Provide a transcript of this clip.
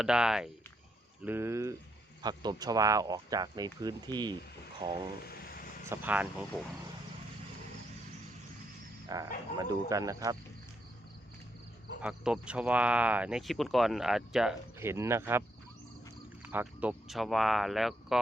ได้ หรือผักตบชวาออกจากในพื้นที่ของ สะพานของผม มาดูกันนะครับ ผักตบชวาในคลิปก่อนๆอาจจะเห็นนะครับ ผักตบชวาแล้วก็